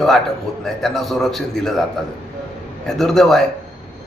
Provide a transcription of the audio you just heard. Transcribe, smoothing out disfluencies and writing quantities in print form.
अटक होत नाही, त्यांना संरक्षण दिलं जातं. हे दुर्दैव आहे.